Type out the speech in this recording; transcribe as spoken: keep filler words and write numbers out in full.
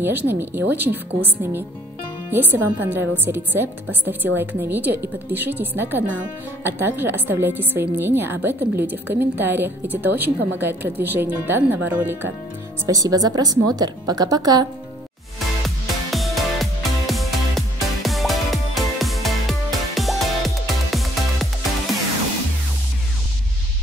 Нежными и очень вкусными. Если вам понравился рецепт, поставьте лайк на видео и подпишитесь на канал, а также оставляйте свои мнения об этом блюде в комментариях, ведь это очень помогает продвижению данного ролика. Спасибо за просмотр. Пока-пока!